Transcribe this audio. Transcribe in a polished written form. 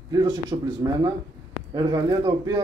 Πλήρως εξοπλισμένα, εργαλεία τα οποία